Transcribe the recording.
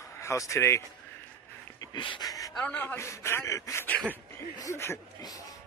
How's today? I don't know, how's your vagina?